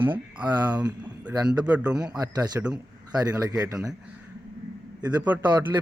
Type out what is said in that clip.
രണ്ട് ബെഡ്റൂമും അറ്റാച്ച്ഡും കാര്യങ്ങളൊക്കെ ആയിട്ടാണ്. ഇതിപ്പോൾ ടോട്ടലി.